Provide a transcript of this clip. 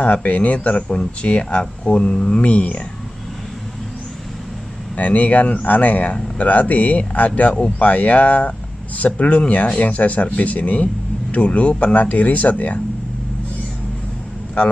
HP ini terkunci akun Mi ya. Nah, ini kan aneh ya. Berarti ada upaya sebelumnya yang saya servis ini dulu pernah di reset ya. Kalau